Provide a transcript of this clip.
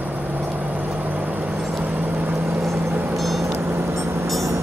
(no speech)